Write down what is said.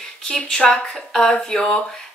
Keep track of your